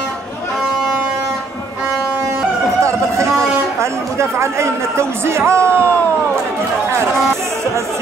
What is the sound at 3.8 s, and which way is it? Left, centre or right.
Speech, right.